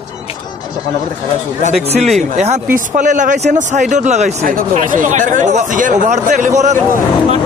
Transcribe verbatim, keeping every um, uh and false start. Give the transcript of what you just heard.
দোকানৰ পৰা দেখা পাইছো। দেখছিলি, এহা পিছফালে লাগাইছে না চাইডত লাগাইছে? অভাৰটেক কৰাত।